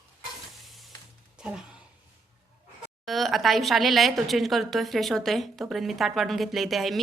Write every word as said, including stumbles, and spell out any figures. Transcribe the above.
चला, आता आयुष आलेला आहे, तो चेंज करतोय, फ्रेश होतोय. तोपर्यंत मी ताट वाढून घेतलं. इथे आहे मी.